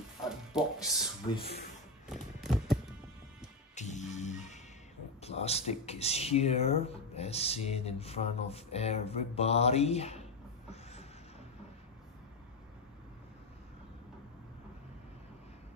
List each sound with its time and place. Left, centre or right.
0.3 s speech: centre
1.3 s speech: centre
2.0 s a sound: centre
3.7 s music: left
5.2 s speech: left
10.7 s train: left